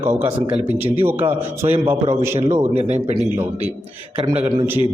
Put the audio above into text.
అవకాశం కల్పించింది. ఒక సోయం బాపురావు విషయంలో నిర్ణయం పెండింగ్లో ఉంది. కరీంనగర్ నుంచి.